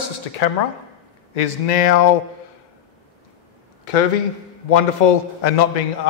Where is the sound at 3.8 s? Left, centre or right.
Left.